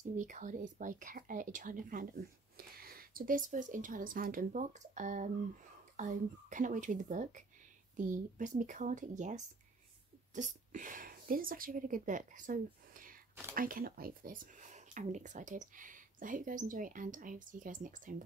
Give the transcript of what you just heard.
Recipe card is by China Fandom. So this was in China's Fandom box. I cannot wait to read the book. The recipe card, yes. This is actually a really good book, so I cannot wait for this. I'm really excited. So I hope you guys enjoy, and I will see you guys next time.